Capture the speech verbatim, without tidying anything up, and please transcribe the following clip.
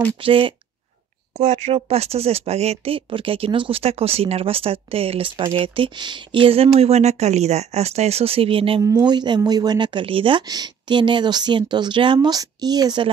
Compré cuatro pastas de espagueti porque aquí nos gusta cocinar bastante el espagueti y es de muy buena calidad. Hasta eso sí viene muy de muy buena calidad. Tiene doscientos gramos y es de la